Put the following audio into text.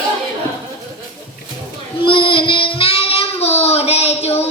มื้อหนึ่งนายแลมโบ้ได้จูง